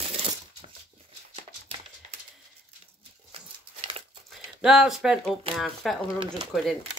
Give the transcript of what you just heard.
No, I've spent up now. I've spent over 100 quid in.